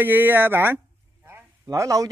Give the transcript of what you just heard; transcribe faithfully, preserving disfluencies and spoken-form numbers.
Gì bạn? Lỡ lâu.